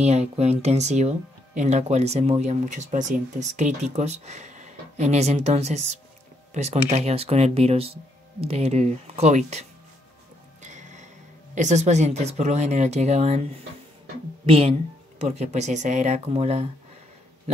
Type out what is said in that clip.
Unidad de cuidado intensivo en la cual se movían muchos pacientes críticos en ese entonces, pues contagiados con el virus del COVID. Estos pacientes por lo general llegaban bien, porque pues esa era como la